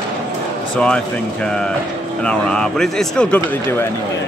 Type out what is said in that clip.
So I think an hour and a half, but it's still good that they do it anyway.